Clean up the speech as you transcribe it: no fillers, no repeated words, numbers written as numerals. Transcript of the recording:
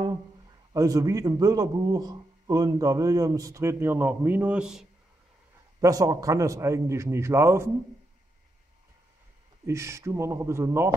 Also wie im Bilderbuch, und der Williams dreht mir nach Minus. Besser kann es eigentlich nicht laufen. Ich tue mal noch ein bisschen nach.